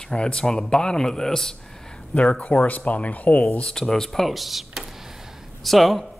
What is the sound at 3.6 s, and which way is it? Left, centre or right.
Speech, centre.